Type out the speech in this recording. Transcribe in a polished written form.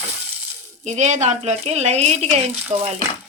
ఇదే దాంట్లోకి లైట్గా వేయించుకోవాలి.